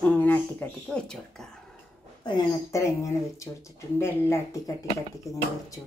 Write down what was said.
ഇങ്ങനെ അട്ടിക്കട്ടിക്ക് വെച്ച് കൊടുക്കുക. അപ്പോൾ ഞാൻ അത്ര ഇങ്ങനെ വെച്ച് കൊടുത്തിട്ടുണ്ട്. എല്ലാം അട്ടിക്കട്ടിക്കട്ടിക്ക് ഇങ്ങനെ വെച്ച്.